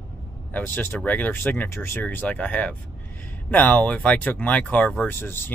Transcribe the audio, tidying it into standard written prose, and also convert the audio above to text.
That was just a regular Signature Series like I have. Now, if I took my car versus, you